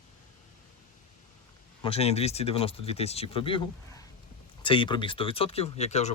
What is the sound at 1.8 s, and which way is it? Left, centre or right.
Speech, centre.